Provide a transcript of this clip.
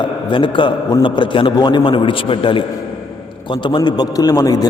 వెనుక ఉన్న ప్రతి అనుభవాన్ని మనం విడిచిపెట్టాలి. కొంతమంది భక్తుల్ని మనం ఈ